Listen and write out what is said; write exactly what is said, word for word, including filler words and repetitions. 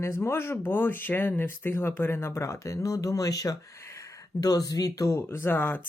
Не зможу, бо ще не встигла перенабрати. Ну, думаю, що до звіту за